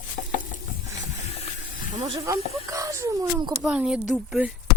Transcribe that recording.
A może wam pokażę moją kopalnię dupy?